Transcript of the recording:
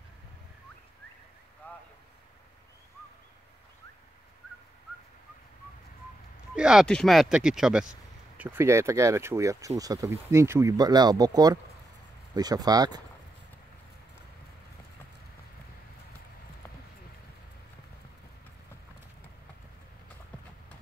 Ja, hát is mehettek itt, Csabesz. Csak figyeljetek, erre csúszhatok. Itt nincs úgy le a bokor, vagyis a fák.